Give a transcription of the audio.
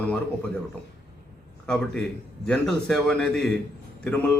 వారికి ఒప్పజెప్పటం. కాబట్టి జనరల్ సేవ అనేది తిరుమల.